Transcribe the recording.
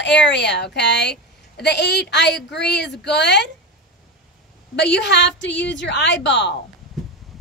Area, okay? The 8, I agree, is good, but you have to use your eyeball.